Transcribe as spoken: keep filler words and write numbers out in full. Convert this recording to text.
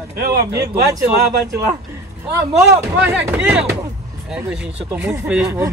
Meu amigo, bate lá, bate lá. Amor, corre aqui, amor. É, gente, eu tô muito feliz.